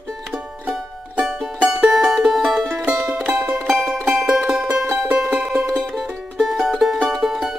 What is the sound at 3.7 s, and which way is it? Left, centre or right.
Music, centre.